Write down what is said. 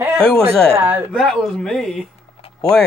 Who was that? That was me. Where?